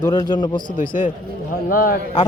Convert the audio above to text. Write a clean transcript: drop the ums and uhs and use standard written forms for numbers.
দৌড়ের জন্য প্রস্তুত হয়েছে? না।